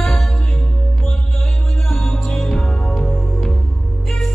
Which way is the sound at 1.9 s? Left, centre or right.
Centre.